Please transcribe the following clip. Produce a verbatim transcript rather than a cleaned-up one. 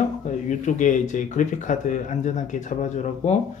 이쪽에 이제 그래픽카드 안전하게 잡아주라고.